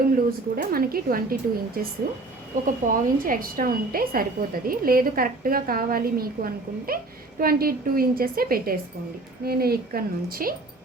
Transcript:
Loose కూడా మనకి 22 inches, ఒక పావు ఇంచ్ ఎక్స్ట్రా ఉంటే సరిపోతుంది. లేదు కరెక్ట్గా కావాలి మీకు అనుకుంటే 22 ఇంచెస్సే పెట్టేసుకోండి. నేను ఇక్కడ నుంచి